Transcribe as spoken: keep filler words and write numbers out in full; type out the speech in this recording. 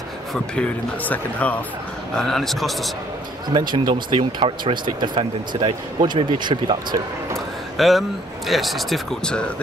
For a period in that second half, and, and it's cost us. You mentioned almost the uncharacteristic defending today. What do you maybe attribute that to? Um, yes, it's difficult to.